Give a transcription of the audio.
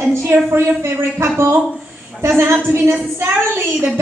And cheer for your favorite couple. Doesn't have to be necessarily the